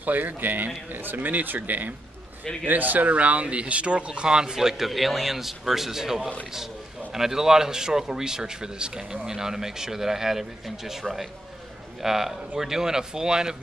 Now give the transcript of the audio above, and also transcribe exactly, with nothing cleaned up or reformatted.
Player game. It's a miniature game, and it's set around the historical conflict of aliens versus hillbillies. And I did a lot of historical research for this game, you know, to make sure that I had everything just right. Uh, we're doing a full line of